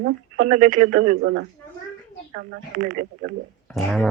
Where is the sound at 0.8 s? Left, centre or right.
Right.